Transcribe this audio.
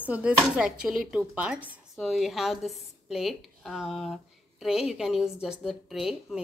So this is actually two parts. So you have this plate, tray. You can use just the tray.